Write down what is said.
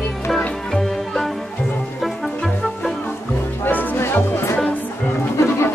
This is my Uncle Ernest.